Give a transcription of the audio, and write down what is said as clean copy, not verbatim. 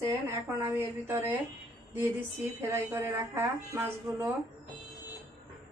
এখন আমি এর ভিতরে দিয়ে দিচ্ছি ফ্রাই করে রাখা মাছগুলো।